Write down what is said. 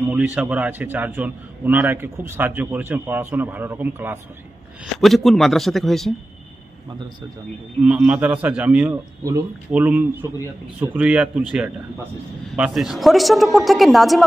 মৌলভী সাহেবরা আছে চারজন, ওনারা একে খুব সাহায্য করেছেন, পড়াশোনা ভালো রকম ক্লাস হয়। বলছি কোন মাদ্রাসা থেকে হয়েছে? মাদ্রাসা জামিয়া উলুম শুক্রিয়া তুলসিহাটা বাসিস। হরিশ্চন্দ্রপুর থেকে নাজিম।